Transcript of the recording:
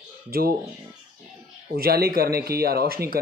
जो उजाले करने की या रोशनी करने।